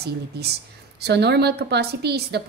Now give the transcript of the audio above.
Facilities. So normal capacity is the